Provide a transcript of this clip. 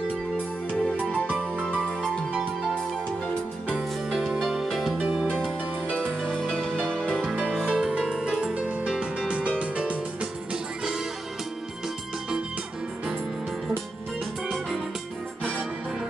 (no speech)